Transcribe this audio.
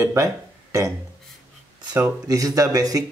By 10. So this is the basic.